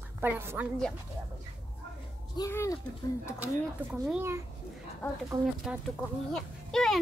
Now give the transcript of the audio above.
Para ya, tu comida, tu comida, oh, tu comida, tu comida.